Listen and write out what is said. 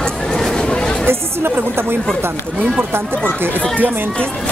Esta es una pregunta muy importante porque efectivamente